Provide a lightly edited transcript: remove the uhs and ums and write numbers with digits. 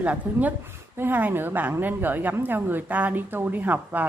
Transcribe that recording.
Là thứ nhất. Thứ hai nữa, bạn nên gửi gắm cho người ta đi tu đi học và.